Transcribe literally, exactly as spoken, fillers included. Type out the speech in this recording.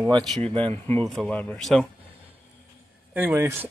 Let you then move the lever. So anyways,